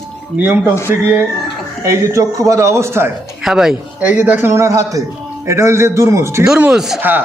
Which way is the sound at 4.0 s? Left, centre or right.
Right.